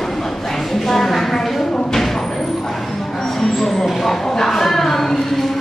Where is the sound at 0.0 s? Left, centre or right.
Centre.